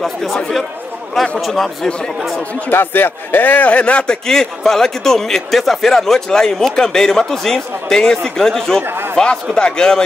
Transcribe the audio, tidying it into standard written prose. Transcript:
Próxima terça-feira, para continuarmos vivos na competição. Tá certo. É, o Renato aqui falando que terça-feira à noite, lá em Mucambeiro, Matozinhos, tem esse grande jogo. Vasco da Gama.